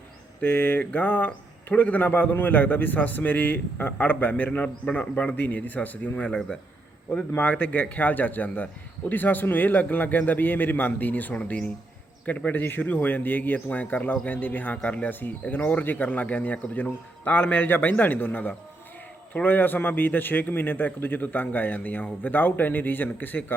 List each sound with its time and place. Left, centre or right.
0.4 s a man's voice: left